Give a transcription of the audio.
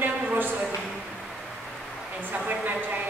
Roson en sapwellimatail.